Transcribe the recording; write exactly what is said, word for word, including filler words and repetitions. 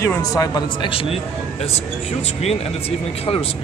Here inside, but it's actually a cute screen and it's even a color screen.